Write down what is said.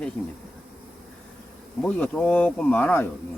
해십니다. 먹이가 조금 많아요.